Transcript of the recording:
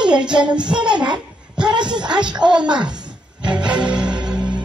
Hayır canım, sevemem. Parasız aşk olmaz.